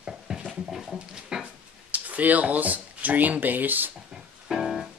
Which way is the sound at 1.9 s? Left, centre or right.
Right.